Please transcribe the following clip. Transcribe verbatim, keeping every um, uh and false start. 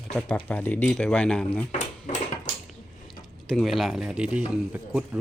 ตักปักปลาดีๆไปว่ายน้ำเนาะ ถึงเวลาแล้วดีๆมันไปกุด